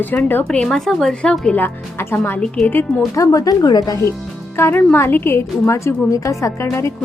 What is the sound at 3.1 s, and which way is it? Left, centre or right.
Speech, left.